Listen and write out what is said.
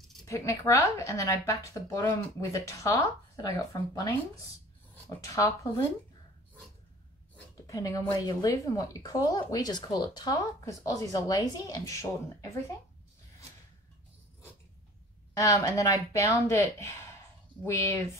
Picnic rug, and then I backed the bottom with a tarp that I got from Bunnings, or tarpaulin, depending on where you live and what you call it. We just call it tarp because Aussies are lazy and shorten everything. And then I bound it with